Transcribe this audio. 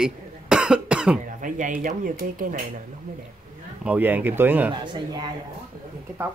Này là phải dây giống như cái này nè, nó mới đẹp. Màu vàng kim tuyến à. Là xe da cái tóc.